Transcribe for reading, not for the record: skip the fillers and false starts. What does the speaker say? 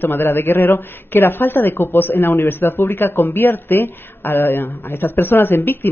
Madera de Guerrero, que la falta de cupos en la universidad pública convierte a estas personas en víctimas.